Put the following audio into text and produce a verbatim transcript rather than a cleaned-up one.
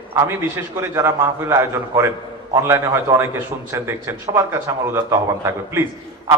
আমি বিশেষ করে যারা মাহফিল আয়োজন করেন, অনলাইনে হয়তো অনেকে শুনছেন দেখছেন, সবার কাছে আমার উদাত্ত আহ্বান থাকবে, প্লিজ।